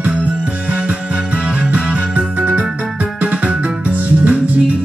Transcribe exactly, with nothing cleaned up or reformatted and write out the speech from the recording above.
시던지.